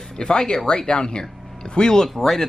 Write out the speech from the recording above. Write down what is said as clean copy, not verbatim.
If I get right down here, if we look right at